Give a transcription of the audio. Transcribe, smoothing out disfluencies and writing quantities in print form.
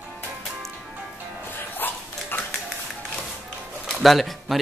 Dale, María.